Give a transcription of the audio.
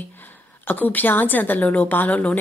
အခုဖျားချင်တယ်လို့လို့ဘာလို့လို့။